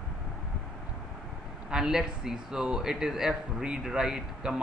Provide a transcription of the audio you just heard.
And let's see, so it is f read write.